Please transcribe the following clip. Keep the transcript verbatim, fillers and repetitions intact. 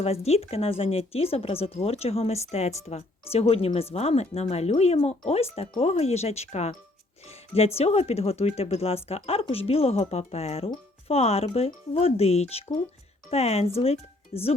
Вас, дітки, на занятті з образотворчого мистецтва. Сьогодні ми з вами намалюємо ось такого їжачка. Для цього підготуйте, будь ласка, аркуш білого паперу, фарби, водичку, пензлик, зуб.